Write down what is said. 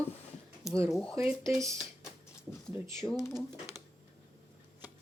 Ви рухаєтесь? До чого?